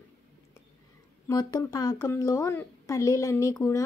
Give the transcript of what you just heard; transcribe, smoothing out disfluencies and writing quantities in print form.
మొత్తం పాకంలో పల్లీలన్నీ కూడా.